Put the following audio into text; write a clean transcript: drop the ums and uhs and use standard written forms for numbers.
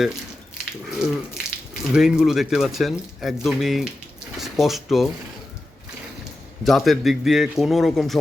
ভেইনগুলো দেখতে পাচ্ছেন একদমই স্পষ্ট। জাতের দিক দিয়ে কোনো রকম।